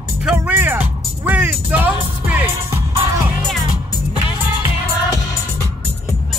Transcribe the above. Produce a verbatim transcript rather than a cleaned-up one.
Korea, we don't speak.